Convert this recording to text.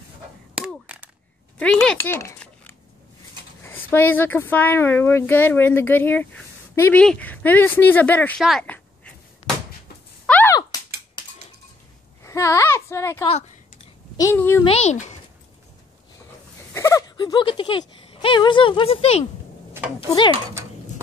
Ooh, 3 hits in. Display's looking fine. We're good. We're in the good here. Maybe this needs a better shot. Oh! Now that's what I call inhumane. We broke it the case. Hey, where's the thing? Oh, there.